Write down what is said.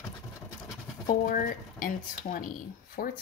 4 and 20. 4,